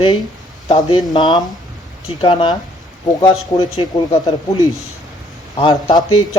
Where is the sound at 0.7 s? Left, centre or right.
Centre.